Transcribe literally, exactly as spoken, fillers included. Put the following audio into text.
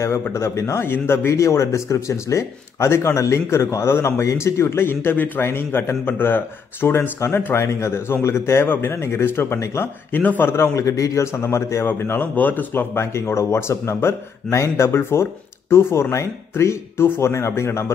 தேவைப்பட்டது அப்படின்னா இந்த வீடியோவோட டிஸ்கிரிப்ஷன்ஸ்லேயே அதுக்கான லிங்க் இருக்கும். அதாவது நம்ம இன்ஸ்டிடியூட்ல interview training attend பண்ற ஸ்டூடெண்ட்ஸ்க்கான ட்ரைனிங் அது. ஸோ உங்களுக்கு தேவை அப்படின்னா நீங்கள் ரிஜிஸ்டர் பண்ணிக்கலாம். இன்னும் ஃபர்தராக உங்களுக்கு டீட்டெயில்ஸ் அந்த மாதிரி தேவை அப்படின்னாலும் word school of பேங்கிங்கோட WhatsApp number nine double four two four nine three two four nine அப்படிங்கிற நம்பர்.